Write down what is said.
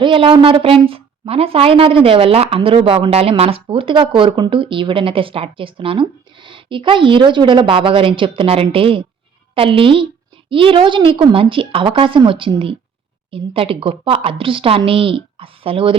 ఎలా ఉన్నారు ఫ్రెండ్స్? మన సాయినాథుని దయవల్ల అందరూ బాగుండాలని మనస్ఫూర్తిగా కోరుకుంటూ ఈ వీడియోనైతే స్టార్ట్ చేస్తున్నాను. ఇక ఈ రోజు వీడియోలో బాబాగారు ఏం చెప్తున్నారంటే, తల్లి, ఈ రోజు నీకు మంచి అవకాశం వచ్చింది. ఇంతటి గొప్ప అదృష్టాన్ని అస్సలు.